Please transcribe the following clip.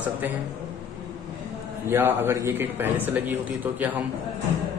सकते हैं, या अगर ये किट पहले से लगी होती तो क्या हम।